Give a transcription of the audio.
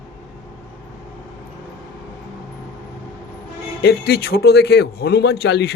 একটি ছোট দেখে হনুমান চালিসা।